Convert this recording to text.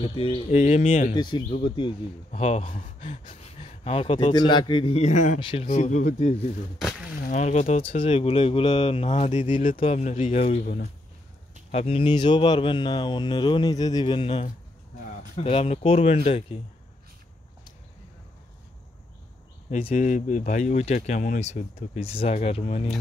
এই এমিয়ান শিল্পপতি হয়ে যাবে। হ, আমার কথা হচ্ছে লাকড়ি নিয়ে শিল্পপতি হয়ে যাবে। আমার কথা হচ্ছে যে এগুলো না দিয়ে দিলে তো আপনার ইয়া হইব না, আপনি নিজেও পারবেন না, অন্যেরও নিতে দিবেন না, তাহলে আপনি করবেনটা কি? এই যে ভাই ওইটা কেমন হয়েছে উদ্যোগ, এই যে জায়গার মানে।